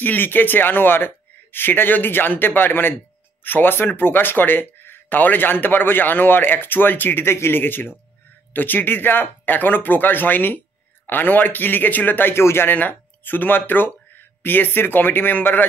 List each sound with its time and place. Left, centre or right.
0.0 s speech: left